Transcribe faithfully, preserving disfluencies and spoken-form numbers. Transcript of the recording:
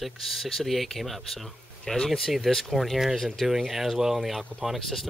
Six, six of the eight came up. So as you can see, this corn here isn't doing as well in the aquaponics system.